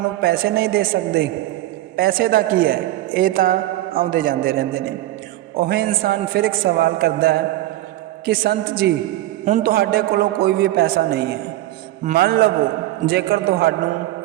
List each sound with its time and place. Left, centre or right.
0.2 s a man's voice: right